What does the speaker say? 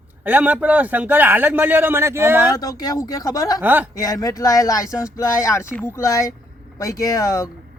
એટલે મને પેલો શંકર હાલ જ મળ્યો તો મને કે. અમારે તો કે હું કે ખબર હે? હા. હેલ્મેટ લાય, લાયસન્સ લાય, આરસી બુક લાય, પછી કે.